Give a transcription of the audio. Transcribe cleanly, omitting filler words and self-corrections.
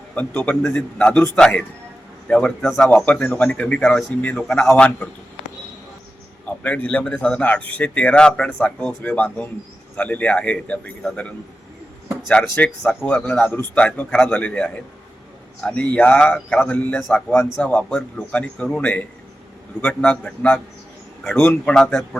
पण तोपर्यंत जे नादुरुस्त आहेत त्यावर त्याचा वापर त्या लोकांनी कमी करावा अशी मी लोकांना आवाहन करतो. आपल्या जिल्ह्यामध्ये साधारण 813 आपल्याकडे साकव सगळे बांधून झालेले आहे. त्यापैकी साधारण 400 साकव आपल्याला नादुरुस्त आहेत किंवा खराब झालेले आहेत आणि या खराब झालेल्या साकवांचा वापर लोकांनी करू नये. दुर्घटना घटना घडवून पण त्यात.